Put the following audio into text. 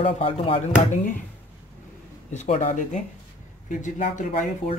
थोड़ा फालतू मार्जिन काटेंगे, इसको हटा देते हैं। फिर जितना आप तिरपाई में फोल्ड।